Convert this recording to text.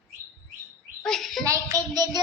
Like કરી દેજો.